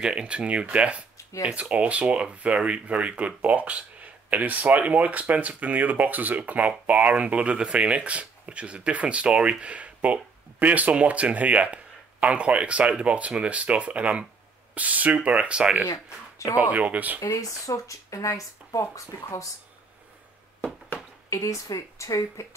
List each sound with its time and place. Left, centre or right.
0.0 s speech: right
17.3 s speech: left
21.3 s speech: left